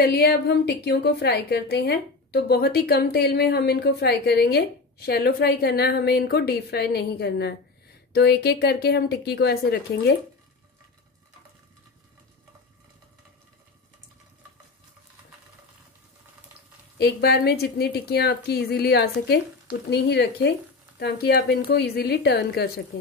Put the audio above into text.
चलिए अब हम टिक्कियों को फ्राई करते हैं। तो बहुत ही कम तेल में हम इनको फ्राई करेंगे। शैलो फ्राई करना है हमें, इनको डीप फ्राई नहीं करना है। तो एक एक करके हम टिक्की को ऐसे रखेंगे। एक बार में जितनी टिक्कियां आपकी इजीली आ सके उतनी ही रखें ताकि आप इनको इजीली टर्न कर सकें।